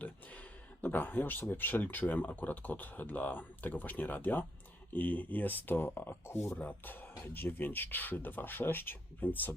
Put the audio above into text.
Dobra, ja już sobie przeliczyłem akurat kod dla tego właśnie radia i jest to akurat 9326, więc sobie